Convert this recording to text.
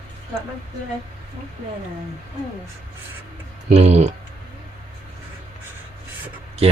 แบบมันเปื่อย เปื่อยนะ 1